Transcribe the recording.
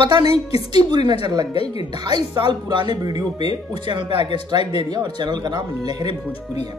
पता नहीं किसकी बुरी नजर लग गई कि 2.5 साल पुराने वीडियो पे उस चैनल पे आके स्ट्राइक दे दिया और चैनल का नाम लहरे भोजपुरी है।